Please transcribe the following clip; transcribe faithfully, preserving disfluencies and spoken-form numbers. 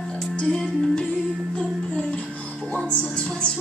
I didn't need the pain. Once or twice.